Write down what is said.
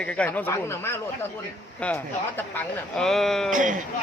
ใกล้ๆโนนสมบูรณ์ ปังน่ะมาโลดตะคุณ เออ มาตะปังน่ะ เออ